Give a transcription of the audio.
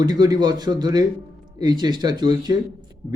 কোটি কোটি বৎসর ধরে এই চেষ্টা চলছে।